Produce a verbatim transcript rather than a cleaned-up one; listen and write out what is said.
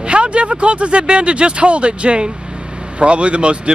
How difficult has it been to just hold it, Jane? Probably the most